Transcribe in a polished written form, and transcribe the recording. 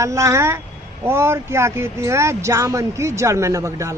डालना है और क्या कहते हैं, जामन की जड़ में नमक डालना।